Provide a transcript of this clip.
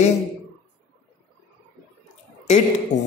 It.